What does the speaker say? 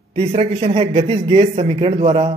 तीसरा क्वेश्चन है, गतिज गैस समीकरण द्वारा